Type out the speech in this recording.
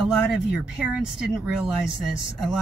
A lot of your parents didn't realize this. A lot